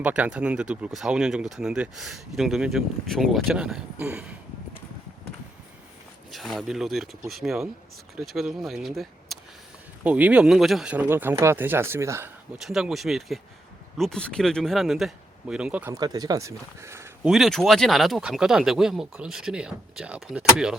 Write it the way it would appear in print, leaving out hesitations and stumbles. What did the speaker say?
밖에 안 탔는데도 불구하고 4, 5년 정도 탔는데 이 정도면 좀 좋은 것 같지는 않아요. 자, 밀러도 이렇게 보시면 스크래치가 좀 나 있는데 뭐 의미 없는 거죠. 저런 건 감가가 되지 않습니다. 뭐 천장 보시면 이렇게 루프 스킨을 좀 해놨는데 뭐 이런 거 감가되지가 않습니다. 오히려 좋아하진 않아도 감가도 안 되고요. 뭐 그런 수준이에요. 자, 본네트를 열어.